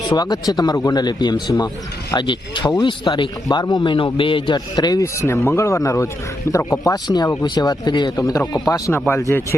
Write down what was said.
સ્વાગત છે તમારું ગોંડલ એપીએમસીમાં. આજે 26 તારીખ, 12મો મહિનો 2023ને મંગળવારના રોજ મિત્રો, કપાસની આવક વિશે વાત કરીએ તો મિત્રો, કપાસના ભાવ જે છે.